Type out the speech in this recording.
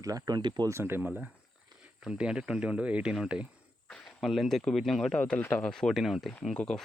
ఇట్లా 20 పోల్స్ ఉంటాయి. మళ్ళీ 20 అంటే 20 ఉండవు, 18 ఉంటాయి. మళ్ళీ లెంత్ ఎక్కువ పెట్టినాం కాబట్టి అవతల 14 ఉంటాయి. ఇంకొక.